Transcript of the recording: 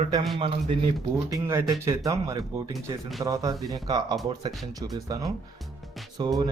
Time మనం దీన్ని booting అయితే చేద్దాం. మరి బూటింగ్ చేసిన తర్వాత దీని యొక్క అబౌట్ సెక్షన్ చూపిస్తాను. సో.